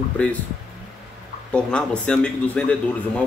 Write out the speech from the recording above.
Preço. Tornava-se amigo dos vendedores. O mal.